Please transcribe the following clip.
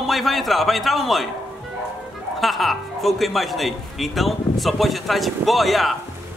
Mamãe vai entrar. Vai entrar, mamãe? Haha, foi o que eu imaginei. Então, só pode entrar de boia.